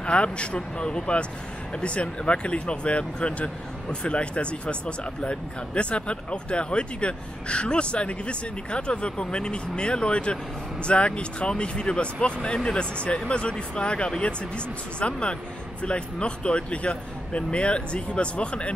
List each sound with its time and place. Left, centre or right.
0.0 s speech: left